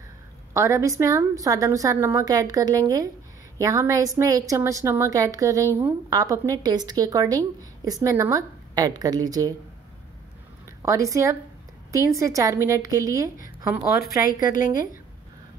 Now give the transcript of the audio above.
और अब इसमें हम स्वाद अनुसार नमक ऐड कर लेंगे। यहाँ मैं इसमें 1 चम्मच नमक ऐड कर रही हूँ। आप अपने टेस्ट के अकॉर्डिंग इसमें नमक ऐड कर लीजिए। और इसे अब 3 से 4 मिनट के लिए हम और फ्राई कर लेंगे।